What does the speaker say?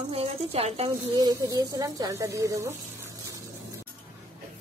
হয়ে গেছে, চালটা আমি ধুয়ে রেখে দিয়েছিলাম, চালটা দিয়ে দেবো।